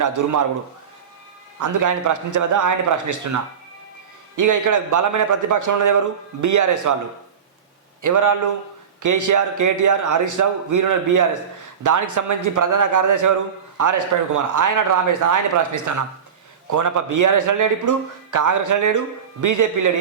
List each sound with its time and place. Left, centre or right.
0.0 s a man's voice: right
1.5 s a man's voice: right
4.4 s a man's voice: right
8.0 s a man's voice: right